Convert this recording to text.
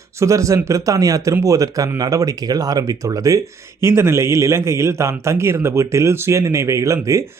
சுதர்சன் பிரித்தானியா திரும்புவதற்கான நடவடிக்கைகள் ஆரம்பித்துள்ளது. இந்த நிலையில் இலங்கையில் தான் தங்கியிருந்த வீட்டில் சுயநினைவை இழந்து